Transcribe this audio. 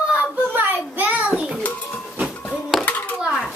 Up in my belly.